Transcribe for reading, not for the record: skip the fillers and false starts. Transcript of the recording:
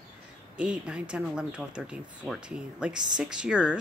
8, 9, 10, 11, 12, 13, 14, like 6 years.